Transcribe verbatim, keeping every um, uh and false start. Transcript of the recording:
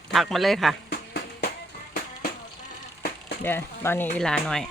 ทักมาเลยค่ะ เดี๋ยวตอนนี้อีหลาหน่อย